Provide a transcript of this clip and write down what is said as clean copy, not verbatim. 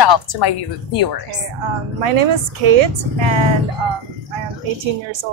To my viewers. Okay, my name is Kate, and I am 18 years old.